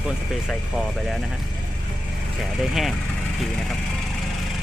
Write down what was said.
พ่นสเปรย์ไซคอไปแล้วนะฮะ แผลได้แห้งทีนะครับ